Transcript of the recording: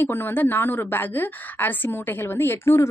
கொண்டு வந்த 400 பேகு அரிசி மூட்டைகள் வந்து 800.